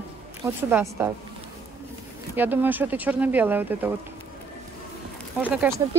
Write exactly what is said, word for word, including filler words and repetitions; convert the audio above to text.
Вот сюда ставь. Я думаю, что это черно-белое вот это вот. Можно, конечно,